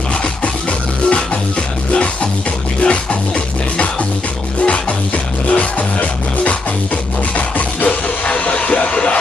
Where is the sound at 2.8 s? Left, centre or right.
Left.